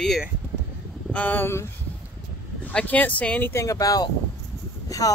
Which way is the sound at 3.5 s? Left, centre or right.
Left.